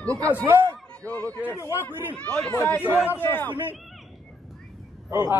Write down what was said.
Lucas, run! Go, Lucas. Work with him. Come on, Josiah. Oh.